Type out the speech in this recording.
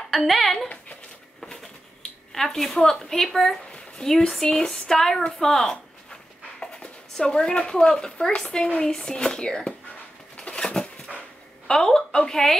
And then, after you pull out the paper, you see styrofoam. So we're gonna pull out the first thing we see here. Oh, okay.